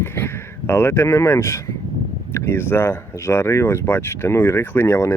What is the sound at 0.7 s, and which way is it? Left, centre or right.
Speech, left.